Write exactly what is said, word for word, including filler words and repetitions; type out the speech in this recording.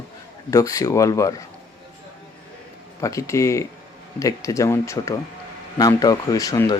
ডক্সি ওয়ালবার। পাখিটি দেখতে যেমন ছোট, নামটাও খুবই সুন্দর।